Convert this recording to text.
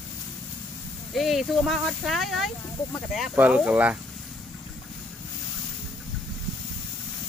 អីសួរមកអត់ឆ្លើយហើយគប់មកកណ្ដា 7កន្លះ។